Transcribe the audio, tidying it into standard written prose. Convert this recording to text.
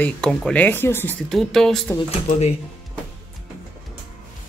Con colegios, institutos, todo tipo de.